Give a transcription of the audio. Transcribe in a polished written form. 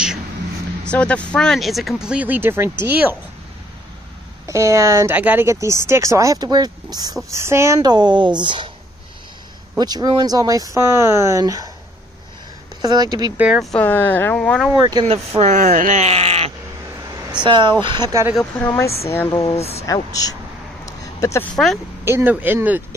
So the front is a completely different deal. And I got to get these sticks, so I have to wear sandals, which ruins all my fun. Because I like to be barefoot. I don't want to work in the front. So I've got to go put on my sandals. Ouch. But the front in the